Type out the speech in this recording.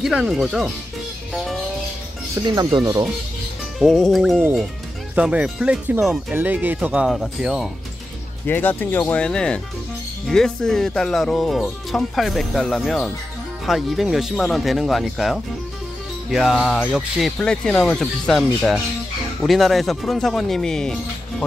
이라는 거죠? 수리남 돈으로. 오, 그 다음에 platinum alligator gar 같아요. 얘 같은 경우에는 US 달러로 1800달러면 한 200 몇십만 원 되는 거 아닐까요? 이야, 역시 플래티넘은 좀 비쌉니다. 우리나라에서 푸른 사고님이.